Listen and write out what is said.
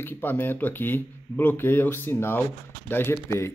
Equipamento aqui bloqueia o sinal da GP.